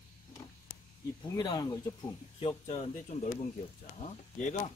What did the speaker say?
이 붐이라는 거 있죠? 붐. 기역자인데 좀 넓은 기역자. 얘가